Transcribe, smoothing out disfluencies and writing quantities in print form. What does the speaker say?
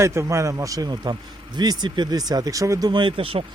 В мене машину там 250. Якщо ви думаєте, що